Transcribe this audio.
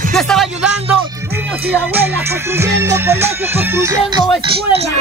Yo estaba ayudando niños y abuelas, construyendo colegios, construyendo escuelas.